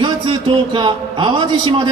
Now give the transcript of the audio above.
月10日、淡路島で。